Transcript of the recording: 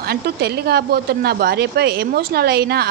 అంటూ తల్లి కాబోతున్న భార్యపై ఎమోషనల్ అయిన.